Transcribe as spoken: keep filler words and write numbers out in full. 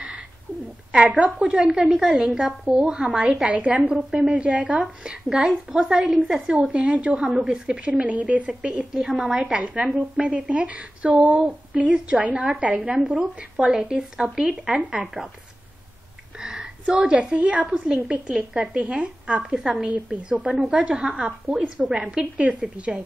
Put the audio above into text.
Airdrop को join करने का लिंक आपको हमारे टेलीग्राम ग्रुप में मिल जाएगा। गाइस, बहुत सारे लिंक्स ऐसे होते हैं जो हम लोग डिस्क्रिप्शन में नहीं दे सकते, इसलिए हम हमारे टेलीग्राम ग्रुप में देते हैं। So please join our Telegram group for latest update and airdrops. So so, जैसे ही आप उस लिंक पे क्लिक करते हैं, आपके सामने ये पेज ओपन होगा जहां आपको इस प्रोग्राम की डिटेल्स दे दी जाएगी।